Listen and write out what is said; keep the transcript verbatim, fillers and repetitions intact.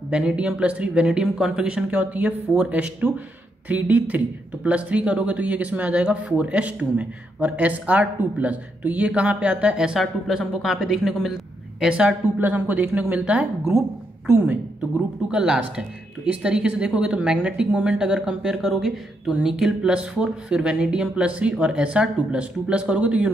Vanadium plus three, vanadium configuration क्या होती है four S two three D three, तो प्लस थ्री करोगे तो ये किस में आ जाएगा four S to में। और S R two plus, तो ये कहाँ पे आता है, S R two plus हमको कहाँ पे देखने को मिलता है, S R two plus हमको देखने को मिलता है ग्रुप टू में, तो ग्रुप टू का लास्ट है। तो इस तरीके से देखोगे तो मैग्नेटिक मोमेंट अगर कंपेयर करोगे तो nickel plus four, फिर vanadium plus three और S R two plus two plus करोगे तो ये।